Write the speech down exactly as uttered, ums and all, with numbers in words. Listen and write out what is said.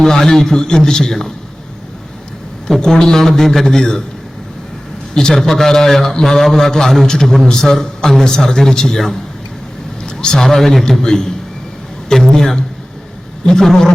നിങ്ങൾ ആലോചിക്കൂ, എന്ത് ചെയ്യണം? പൊക്കോളുന്നാണ് അദ്ദേഹം കരുതിയത്. ഈ ചെറുപ്പക്കാരായ മാതാപിതാക്കൾ ആലോചിച്ചിട്ട് പറഞ്ഞു, സർ, അങ്ങ് സർജറി ചെയ്യണം. സാറാകെ ഞെട്ടിപ്പോയി. എങ്ങനെയാ? എനിക്കൊരു.